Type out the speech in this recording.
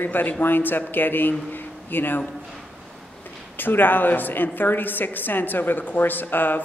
Everybody winds up getting, $2.36 over the course of